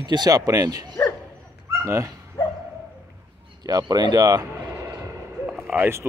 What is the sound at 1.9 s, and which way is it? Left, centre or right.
Speech, right.